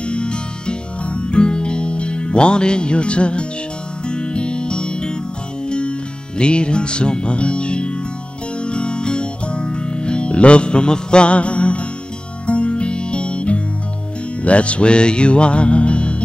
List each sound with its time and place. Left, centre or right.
0.0 s music: left